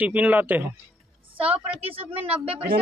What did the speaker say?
Tiffin लाते हो? 100% में 90।